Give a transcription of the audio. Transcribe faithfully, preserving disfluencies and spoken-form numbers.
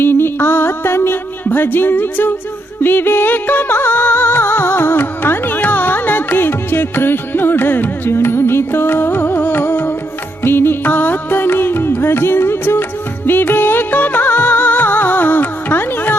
విని ఆతని భజించు వివేకమా అని ఆనతిచ్చే కృష్ణుడర్జునునితో. విని ఆతని భజించు వివేకమా అని.